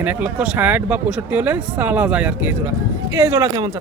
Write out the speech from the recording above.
1,60,000 বা 65 হলে চালা যায় আর কি। এই জোড়া কেমন?